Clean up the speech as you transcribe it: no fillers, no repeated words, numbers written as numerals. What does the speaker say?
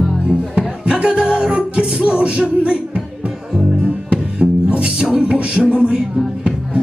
Когда руки сложены, но все можем мы.